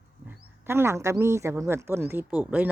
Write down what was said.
ทางหลังก็มีแต่เพื่อนๆต้นที่ปลูกด้วย